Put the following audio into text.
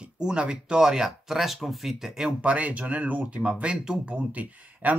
Una vittoria, 3 sconfitte e un pareggio nell'ultima, 21 punti. È